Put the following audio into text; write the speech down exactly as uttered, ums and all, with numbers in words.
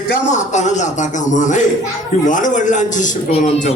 रिकामा हातानं जाता कामा नाही. ही वाडवडिलांची शिकवण आमच्या.